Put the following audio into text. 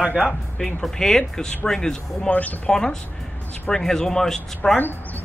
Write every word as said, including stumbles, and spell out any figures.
Dug up, being prepared, because spring is almost upon us. Spring has almost sprung.